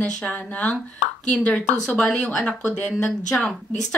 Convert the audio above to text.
Na siya ng Kinder 2. So, bali yung anak ko din, nag-jump.